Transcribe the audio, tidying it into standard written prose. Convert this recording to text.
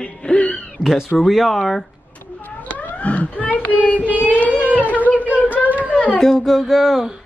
Guess where we are? Hi, baby. Come give me a hug. Go, go, go.